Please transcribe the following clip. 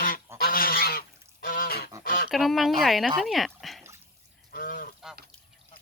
กระมังใหญ่นะคะเนี่ย